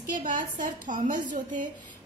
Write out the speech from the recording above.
इसके बाद sir Thomas जो थे